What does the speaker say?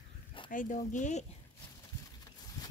Hi, doggy.